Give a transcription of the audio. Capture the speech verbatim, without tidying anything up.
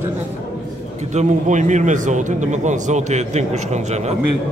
Ki do mu bo i mirë me Zotin, do me thonë Zoti e din kush shkon në xhenet. Po mirë.